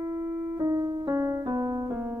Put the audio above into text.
(no speech)